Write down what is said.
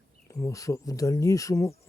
Тому що в дальнішому.